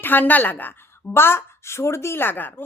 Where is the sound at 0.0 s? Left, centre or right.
Left.